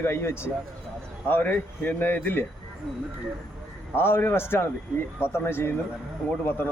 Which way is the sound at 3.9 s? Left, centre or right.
Left.